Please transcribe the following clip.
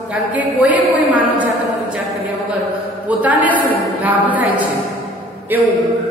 કારણ કે કોઈએ કોઈ માનવ જાતનો વિચાર કર્યા વગર પોતાને શું લાભ થાય છે એવું.